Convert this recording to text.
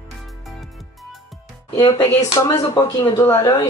E eu peguei só mais um pouquinho do laranja.